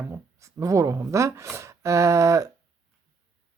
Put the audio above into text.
Ворогом. Да?